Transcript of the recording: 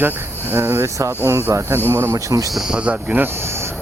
Ve saat 10 zaten. Umarım açılmıştır pazar günü.